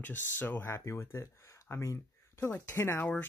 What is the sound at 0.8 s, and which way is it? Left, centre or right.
Speech, left.